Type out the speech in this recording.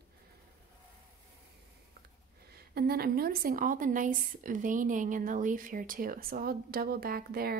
And then I'm noticing all the nice veining in the leaf here too. So I'll double back there.